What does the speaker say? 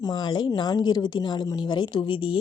மாலை 4:24 மணி வரை துவிதியை.